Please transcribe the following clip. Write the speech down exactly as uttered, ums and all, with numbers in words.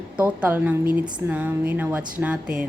Total ng minutes na wina-watch natin.